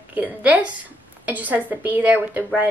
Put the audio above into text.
This, it just has the B there with the red.